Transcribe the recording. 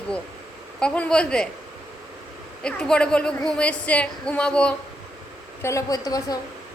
কখন বসবে? একটু পরে বলবে ঘুম এসছে, ঘুমাবো। চলো পড়তে বসো।